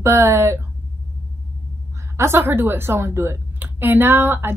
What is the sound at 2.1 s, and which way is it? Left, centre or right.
A woman's voice, right.